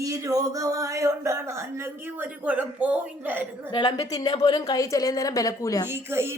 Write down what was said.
ഈ രോഗമായോണ്ടാണ്, അല്ലെങ്കിൽ ഒരു കുഴപ്പവും ഇല്ലായിരുന്നു. വിളമ്പി തിന്നാൻ പോലും കൈ ചില നേരം ബലക്കൂല. ഈ കൈ.